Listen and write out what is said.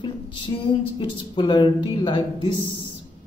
Will change its polarity like this.